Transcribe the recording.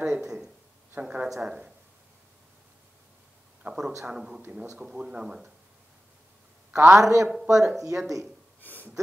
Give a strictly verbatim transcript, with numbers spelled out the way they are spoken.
रहे थे शंकराचार्य अपरोक्षानुभूति में, उसको भूलना मत। कार्य पर यदि।